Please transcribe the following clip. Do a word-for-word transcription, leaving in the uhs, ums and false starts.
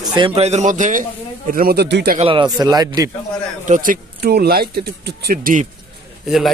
Same প্রাইসের মধ্যে এটার মধ্যে দুইটা কালার আছে, লাইট ডিপ। এটা হচ্ছে একটু লাইট, এটা একটু হচ্ছে ডিপ। এই যে লাইট।